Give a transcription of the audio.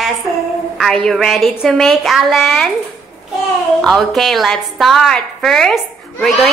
Are you ready to make, Alan? Okay. Okay, let's start. First, we're going